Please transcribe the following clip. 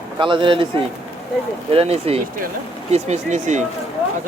কালাজিরা নিছি, এটা নিছি, কিশমিশ নিছি।